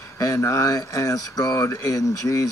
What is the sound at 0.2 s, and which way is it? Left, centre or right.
Speech, left.